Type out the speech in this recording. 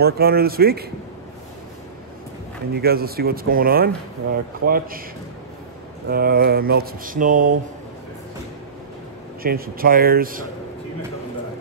Work on her this week, and you guys will see what's going on. Clutch, melt some snow, change some tires.